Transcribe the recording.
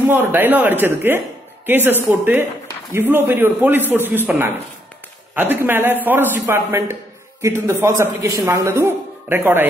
சும்மா ஒரு டைலாக் அடிச்சதுக்கு கேசஸ் போட்டு இவ்வளோ பெரிய ஒரு police force use பண்ணாங்க. அதுக்கு மேல ஃபாரஸ்ட் டிபார்ட்மெண்ட் கிட்ட இருந்து ஃபால்ஸ் அப்ளிகேஷன் வாங்கினதும் ரெக்கார்ட்.